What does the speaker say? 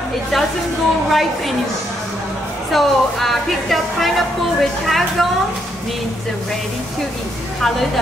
It doesn't go ripe anymore. So picked up pineapple with tag on means ready to eat. Color.